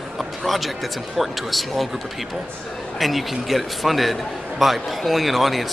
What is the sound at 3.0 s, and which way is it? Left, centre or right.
A man's voice, centre.